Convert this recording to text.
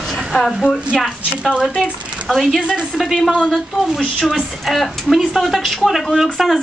Бо я читала текст, але я зараз себе піймала на тому, що ось мені стало так шкода, коли Оксана.